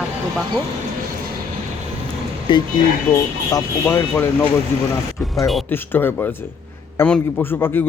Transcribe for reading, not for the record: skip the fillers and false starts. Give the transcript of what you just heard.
তাপপ্রবাহ। এই তীব্র তাপপ্রবাহের ফলে নগর জীবন আজকে প্রায় অতিষ্ঠ হয়ে পড়েছে। এমনকি পশু পাখি।